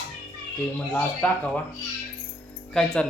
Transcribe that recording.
ते म्हणलं आज टाकावा. काय चाललंय?